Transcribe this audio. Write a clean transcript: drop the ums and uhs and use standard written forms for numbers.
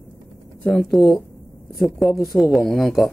ちゃんとショックアブソーバーもなんか。